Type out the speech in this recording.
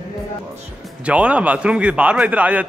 जाओ ना बाथरूम की, बार बार इधर आ जाते।